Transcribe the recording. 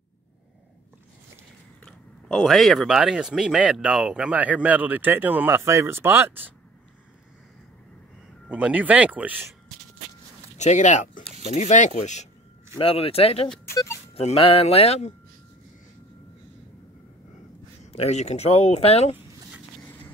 Oh, hey everybody, it's me, Mad Dog. I'm out here metal detecting one of my favorite spots with my new Vanquish. Check it out, my new Vanquish metal detector from Minelab. There's your control panel.